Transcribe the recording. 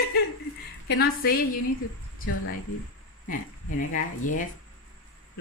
Cannot see. You need to show like this. เนี่ยเห็นไหมคะ Yes.